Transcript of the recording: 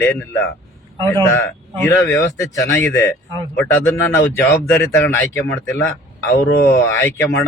ಏನಿಲ್ಲ, ಆಯ್ತಾ? ಇರೋ ವ್ಯವಸ್ಥೆ ಚೆನ್ನಾಗಿದೆ. ಬಟ್ ಅದನ್ನ ನಾವು ಜವಾಬ್ದಾರಿ ತಗೊಂಡು ಆಯ್ಕೆ ಮಾಡ್ತಿಲ್ಲ. ಅವರು ಆಯ್ಕೆ ಮಾಡ.